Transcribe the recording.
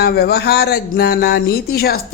ವ್ಯವಹಾರ ಜ್ಞಾನ, ನೀತಿಶಾಸ್ತ್ರ.